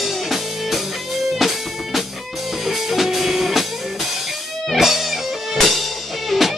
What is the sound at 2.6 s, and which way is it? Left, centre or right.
Music, centre.